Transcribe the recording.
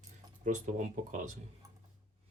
Просто вам показую.